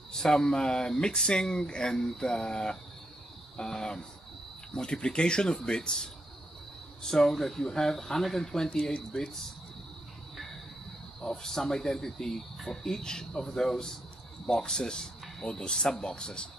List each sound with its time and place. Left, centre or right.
0.1 s speech: centre
11.1 s speech: centre